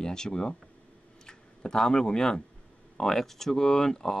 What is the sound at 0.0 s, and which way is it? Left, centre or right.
Speech, centre.